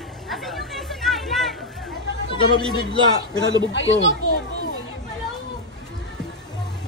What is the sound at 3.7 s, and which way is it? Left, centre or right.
Speech, left.